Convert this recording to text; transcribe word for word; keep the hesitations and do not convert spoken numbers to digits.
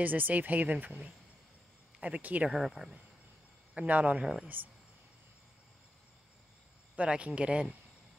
Is a safe haven for me. I have a key to her apartment. I'm not on her lease. But I can get in.